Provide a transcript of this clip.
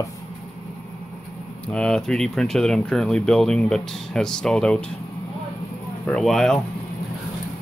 3D printer that I'm currently building but has stalled out for a while.